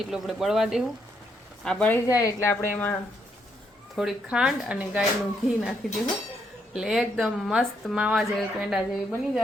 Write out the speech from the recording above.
એટલું આપણે બળવા દેવું. આ બળી જાય એટલે આપણે એમાં થોડી ખાંડ અને ગાયનું ઘી નાખી દેવું, એટલે એકદમ મસ્ત માવા જેવી, પેંડા જેવી બની જાય.